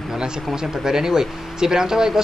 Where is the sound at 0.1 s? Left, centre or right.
Right.